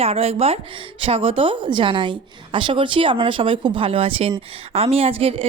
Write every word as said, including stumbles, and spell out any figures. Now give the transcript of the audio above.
আরও একবার স্বাগত জানাই। আশা করছি আপনারা সবাই খুব ভালো আছেন। আমি আজকের।